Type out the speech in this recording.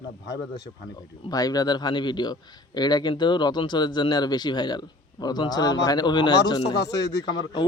না, ভাই ব্রাদার সে funny video. ভাই brother funny video, এটা কিন্তু রতন সরের জন্য আরো বেশি ভাইরাল, রতন সরের অভিনয়ের জন্য। আছে এদিকে আমার।